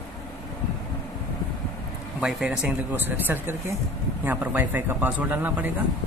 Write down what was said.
Wifi का signal को search करके यहाँ पर वाईफाई का पासवर्ड डालना पड़ेगा।